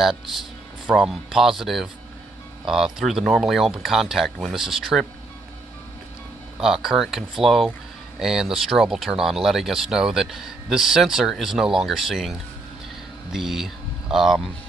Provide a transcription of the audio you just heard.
That's from positive through the normally open contact. When this is tripped, current can flow and the strobe will turn on, letting us know that this sensor is no longer seeing the